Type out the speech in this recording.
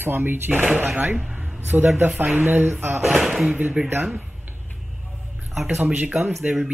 Swamiji to arrive so that the final Aarti will be done. After Swamiji comes, there will be